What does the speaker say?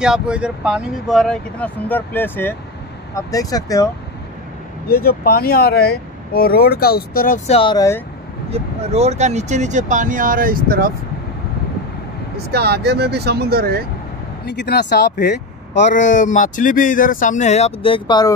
आप इधर पानी भी बह रहा है, कितना सुंदर प्लेस है, आप देख सकते हो। ये जो पानी आ रहा है वो रोड का उस तरफ से आ रहा है, ये रोड का नीचे नीचे पानी आ रहा है इस तरफ। इसका आगे में भी समुद्र है। पानी कितना साफ है और मछली भी इधर सामने है, आप देख पा रहे हो।